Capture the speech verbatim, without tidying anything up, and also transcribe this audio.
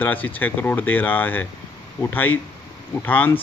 राशि छह करोड़ दे रहा है। उठाई उठान।